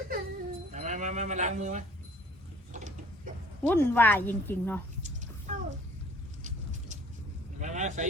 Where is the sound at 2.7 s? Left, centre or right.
Right.